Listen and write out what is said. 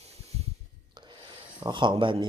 เอาของแบบนี้